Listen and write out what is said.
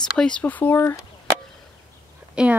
Place before, and